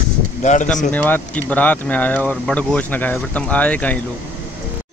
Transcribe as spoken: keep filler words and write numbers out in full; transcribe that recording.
तुम मेवात की बारात में आए और बड़ गोश्त न खाए, फिर तुम आए कहीं लोग?